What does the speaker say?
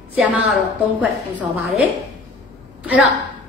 ဆရာမကတော့သုံးခွက်ပူဇော်ပါတယ်။အဲ့တော့